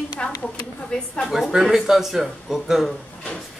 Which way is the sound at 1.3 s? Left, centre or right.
Centre.